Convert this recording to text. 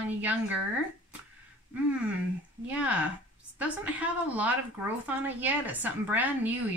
Younger. Yeah, it doesn't have a lot of growth on it yet. It's something brand new.